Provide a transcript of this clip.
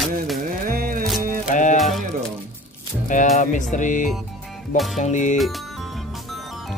Kayak mystery box yang di.